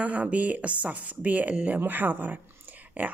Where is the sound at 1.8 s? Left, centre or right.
Right.